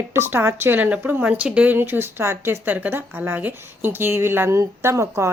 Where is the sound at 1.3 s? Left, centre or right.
Centre.